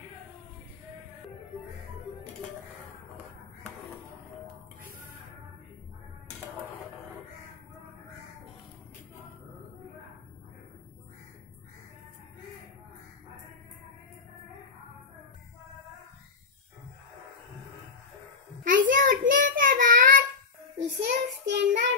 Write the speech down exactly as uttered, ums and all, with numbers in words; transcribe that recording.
ऐसे उठने के बाद इसे उसके अंदर।